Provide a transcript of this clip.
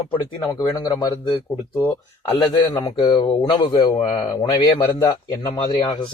குணப்படுத்தி நமக்கு வேணுங்கிற மருந்து கொடுத்தோ அல்லது நமக்கு உணவே மருந்தா என்ன மாதிரியாக.